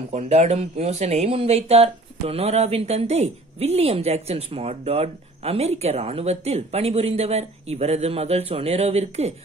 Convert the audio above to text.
கொண்டாடும் யோசனையை முன்வைத்தார். சொனோராவின் தந்தை William Jackson smart dot அமெரிக்க இராணுவத்தில் பணிபுரிந்தவர். இவரது மகள் சொனோராவிற்கு